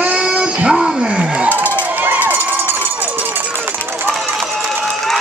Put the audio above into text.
Thomas.